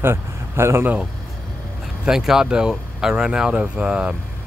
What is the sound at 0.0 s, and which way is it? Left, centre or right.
Speech, right.